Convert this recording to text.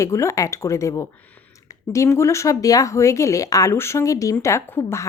এগুলো অ্যাড করে দেব। ডিমগুলো সব দেওয়া হয়ে গেলে আলুর সঙ্গে ডিমটা খুব